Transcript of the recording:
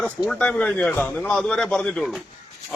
School time കഴിഞ്ഞു കേട്ടാ, നിങ്ങൾ അതുവരെ പറഞ്ഞിട്ടുള്ളൂ.